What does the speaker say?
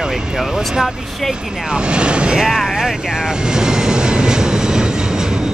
There we go. Let's not be shaky now. Yeah, there we go.